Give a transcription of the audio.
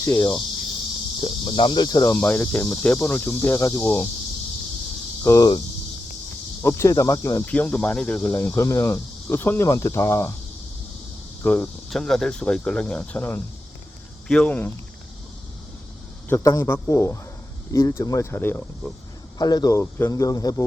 예요. 뭐 남들처럼 막 이렇게 뭐 대본을 준비해 가지고 그 업체에다 맡기면 비용도 많이 들걸랑요. 그러면 그 손님한테 다 그 전가될 수가 있걸랑요. 저는 비용 적당히 받고 일 정말 잘해요. 그 판례도 변경해보고.